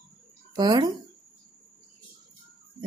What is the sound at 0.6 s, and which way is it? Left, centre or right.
Speech, centre.